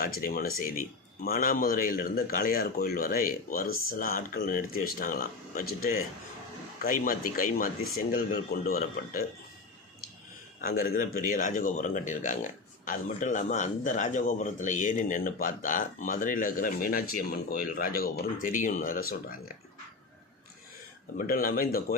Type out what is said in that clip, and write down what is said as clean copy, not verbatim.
ஆச்சரியமான செய்தி. மானாமதுரையிலிருந்து காளையார் கோயில் வரை வரிசலாக ஆட்கள் நிறுத்தி வச்சிட்டாங்களாம். வச்சுட்டு கை மாற்றி கை மாற்றி செங்கல்கள் கொண்டு வரப்பட்டு அங்கே இருக்கிற பெரிய ராஜகோபுரம் கட்டியிருக்காங்க. அது மட்டும் இல்லாமல் அந்த ராஜகோபுரத்தில் ஏறி நின்று பார்த்தா மதுரையில் இருக்கிற மீனாட்சி அம்மன் கோயில் ராஜகோபுரம் தெரியும்னு வேறு சொல்கிறாங்க. அது மட்டும் இல்லாமல் இந்த கோயில்.